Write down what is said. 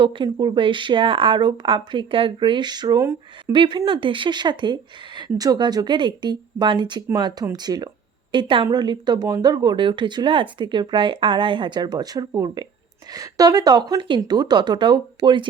দক্ষিণ পূর্ব এশিয়া, আরব, Africa, Greece, Rome বিভিন্ন দেশের সাথে যোগাযোগের একটি বাণিজ্যিক মাধ্যম ছিল। এই তাম্রলিপ্ত বন্দর গড়ে উঠেছিল আজ থেকে প্রায় 2500 বছর পূর্বে। তবে তখন কিন্তু ততটাও পরিচিত।